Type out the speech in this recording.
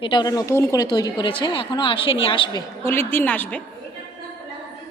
এটা ওরা নতুন করে তৈরি করেছে, এখনও আসেনি, আসবে হোলির দিন আসবে।